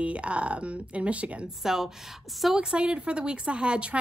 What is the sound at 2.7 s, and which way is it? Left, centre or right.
Speech, right.